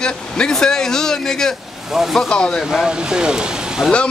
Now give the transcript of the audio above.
Nigga say they hood, nigga. Fuck all that, man. I love.